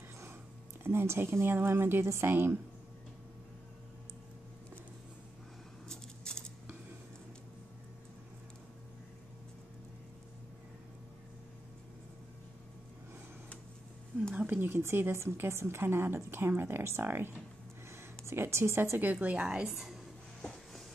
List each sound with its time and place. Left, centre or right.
0.8 s a woman's voice: right
5.9 s a sound: centre
14.3 s a woman's voice: right
17.8 s a sound: right
19.1 s a woman's voice: centre
19.7 s speech: centre